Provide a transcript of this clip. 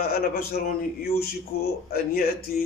أنا بشر يوشك أن يأتي.